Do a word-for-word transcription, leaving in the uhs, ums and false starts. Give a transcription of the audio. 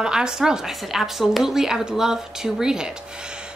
I was thrilled. I said, absolutely, I would love to read it.